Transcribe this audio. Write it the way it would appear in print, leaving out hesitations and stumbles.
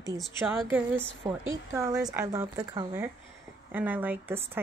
These joggers for $8. I love the color and I like this type.